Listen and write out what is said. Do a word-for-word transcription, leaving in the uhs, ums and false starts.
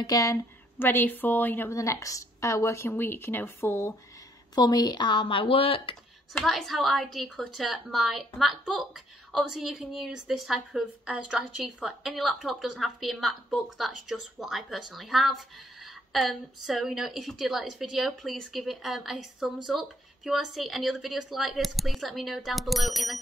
Again, ready for, you know, the next uh, working week, you know, for, for me, uh, my work. So that is how I declutter my MacBook. Obviously you can use this type of uh, strategy for any laptop, doesn't have to be a MacBook, that's just what I personally have. Um, so, you know, if you did like this video, please give it um, a thumbs up. If you want to see any other videos like this, please let me know down below in the